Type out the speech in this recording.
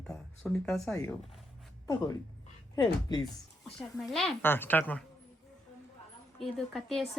ಸುನೀತಾ ಸಾಯಿ ಅವರು ತಗೊಳ್ಳಿ, ಹೇಳಿ ಪ್ಲೀಸ್. ಸ್ಟಾರ್ಟ್ ಮಾಡಲೇ? ಹಾಂ, ಸ್ಟಾರ್ಟ್ ಮಾಡಿ. ಇದು ಕತೆ ಹೆಸರು.